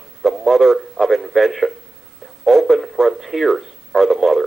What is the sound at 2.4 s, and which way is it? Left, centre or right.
Radio, centre.